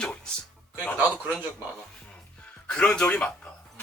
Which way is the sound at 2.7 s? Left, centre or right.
Centre.